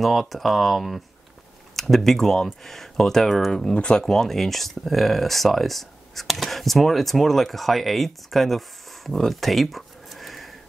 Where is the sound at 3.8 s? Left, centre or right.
Centre.